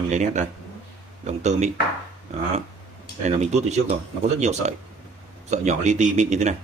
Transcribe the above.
Mình lấy nét đây, đồng tơ mịn. Đó. Đây là mình tuốt từ trước rồi, nó có rất nhiều sợi, sợi nhỏ li ti mịn như thế này.